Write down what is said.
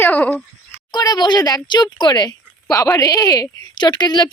করে বসে দেখ, চুপ করে। বাবা রে, চটকে দিল।